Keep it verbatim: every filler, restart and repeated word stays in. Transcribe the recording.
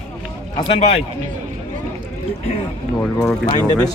হাসান ভাই। দশ বারো কেজি হবে।